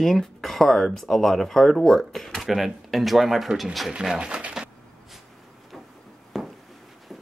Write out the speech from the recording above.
Carbs, a lot of hard work. I'm gonna enjoy my protein shake now.